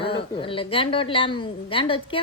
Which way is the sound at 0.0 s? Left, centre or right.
Centre.